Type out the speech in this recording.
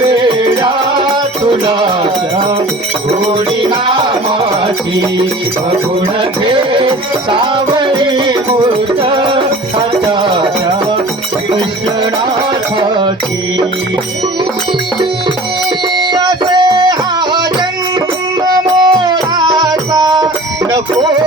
वेडा तुला त्या गोडी नामाची, बघून घे सावळी मूर्त आता त्या कृष्णनाथाची. असे हा जन्म मोलाचा नको.